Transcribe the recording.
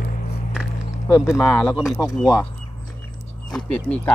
เพิ่มขึ้นมาแล้วก็มีคอกวัว มีเป็ดมีไก่